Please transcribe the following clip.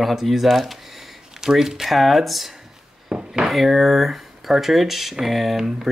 Don't have to use that. Brake pads, an air cartridge, and